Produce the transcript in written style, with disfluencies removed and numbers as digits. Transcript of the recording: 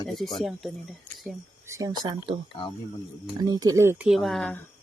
เดี๋ยวสิเสี่ยงตัวนี้เด้อเสี่ยงสามตัว เอามีมัน อันนี้ที่เลขที่ว่า